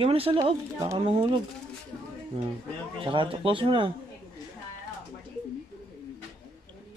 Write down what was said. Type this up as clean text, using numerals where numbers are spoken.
Lagay mo na sa loob. Baka mahulog. Sarado. Close mo na.